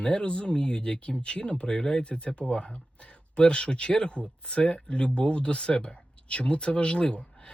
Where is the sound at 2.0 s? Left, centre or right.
Left.